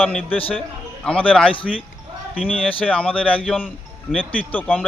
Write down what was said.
নির্দেশে আমাদের আইসি তিনি এসে আমাদের একজন নেতৃত্ব কমরেড।